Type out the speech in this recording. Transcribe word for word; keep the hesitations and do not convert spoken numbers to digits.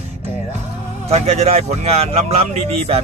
ท่านก็จะได้ผลงานล้ำๆดีๆแบบ